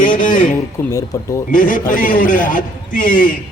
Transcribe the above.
200க்கும் மேற்பட்டோர் மிகப்பெரிய ஒரு அத்தி.